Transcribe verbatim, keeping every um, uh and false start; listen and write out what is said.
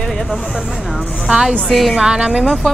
Ya estamos terminando. Ay, sí, mana, a mí me fue